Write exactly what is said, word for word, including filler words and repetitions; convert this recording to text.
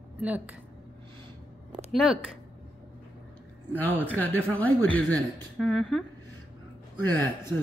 Look. Look. No, it's got different languages in it. Mm-hmm. Look at that. It says